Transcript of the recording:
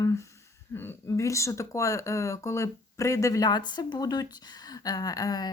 Більше тако, коли придивлятися будуть.